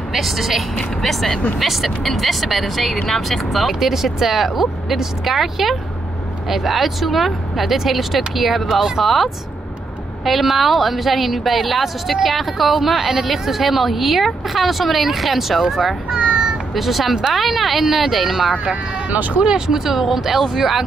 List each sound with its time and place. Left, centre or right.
0.1 s a woman's voice: centre
16.1 s a sound: right
16.7 s a woman's voice: centre
19.0 s speech: right
19.4 s a woman's voice: centre